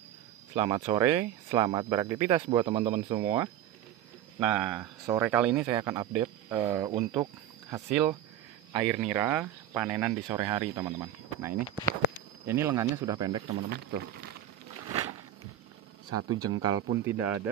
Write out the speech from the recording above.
Selamat sore, selamat beraktivitas buat teman-teman semua. Nah, sore kali ini saya akan update untuk hasil air nira panenan di sore hari, teman-teman. Nah, ini lengannya sudah pendek, teman-teman. Tuh, satu jengkal pun tidak ada.